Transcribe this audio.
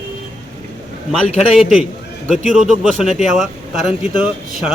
मालखेडा येथे गतिरोधक बसवण्यात यावा, कारण तिथं शाळा.